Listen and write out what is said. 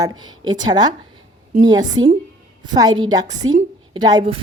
এছাড়া niacin, pyridoxine,